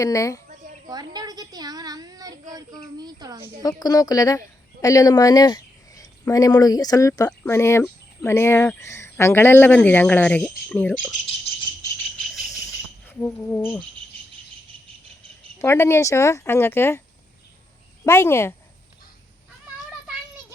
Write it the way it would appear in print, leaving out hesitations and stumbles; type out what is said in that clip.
ಎನ್ನೆ ನೋಕು ನೋಕುಲದ ಅಲ್ಲಿ ಒಂದು ಮನೆ ಮನೆ ಮುಳುಗಿ ಸ್ವಲ್ಪ ಮನೆಯ ಅಂಗಳ ಎಲ್ಲ ಬಂದಿದೆ, ಅಂಗಳವರೆಗೆ ನೀರು. ಓ ಪೋಂಡ ಶೋ ಹಂಗಕ್ಕೆ ಬಾಯಿಂಗ.